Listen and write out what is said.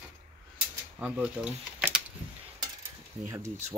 On both of them. And you have these.